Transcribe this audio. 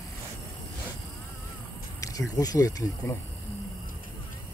저기 호수가 같은 게 있구나.